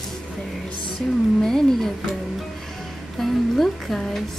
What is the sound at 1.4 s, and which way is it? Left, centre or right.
Speech, centre.